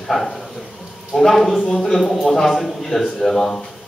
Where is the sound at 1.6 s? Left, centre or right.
Centre.